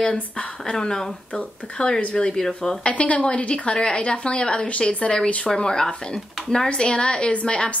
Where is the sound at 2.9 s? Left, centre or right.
Left.